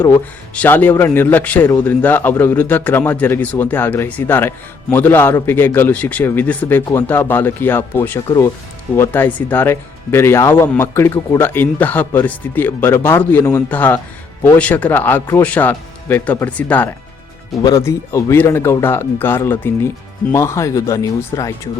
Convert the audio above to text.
ಶಾಲೆಯವರ ನಿರ್ಲಕ್ಷ್ಯ ಇರುವುದರಿಂದ ಅವರ ವಿರುದ್ಧ ಕ್ರಮ ಜರುಗಿಸುವಂತೆ ಆಗ್ರಹಿಸಿದ್ದಾರೆ. ಮೊದಲ ಆರೋಪಿಗೆ ಗಲ್ಲು ಶಿಕ್ಷೆ ವಿಧಿಸಬೇಕು ಅಂತ ಬಾಲಕಿಯ ಪೋಷಕರು ಒತ್ತಾಯಿಸಿದ್ದಾರೆ. ಬೇರೆ ಯಾವ ಮಕ್ಕಳಿಗೂ ಕೂಡ ಇಂತಹ ಪರಿಸ್ಥಿತಿ ಬರಬಾರದು ಎನ್ನುವಂತಹ ಪೋಷಕರ ಆಕ್ರೋಶ ವ್ಯಕ್ತಪಡಿಸಿದ್ದಾರೆ. ವರದಿ ವೀರನಗೌಡ ಗಾರಲದಿನ್ನಿ, ಮಹಾಯುದ್ಧ ನ್ಯೂಸ್, ರಾಯಚೂರು.